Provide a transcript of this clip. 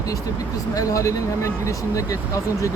İşte bir kısmı El Halil'in hemen girişinde az önce.